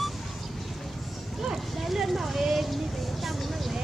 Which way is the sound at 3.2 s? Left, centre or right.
Centre.